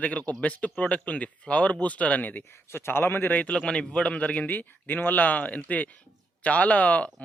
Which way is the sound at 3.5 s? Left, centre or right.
Left.